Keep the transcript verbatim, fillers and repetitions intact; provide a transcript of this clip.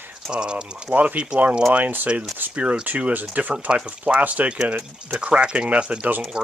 Um, a lot of people online say that the Spiro two is a different type of plastic and it, the cracking method doesn't work.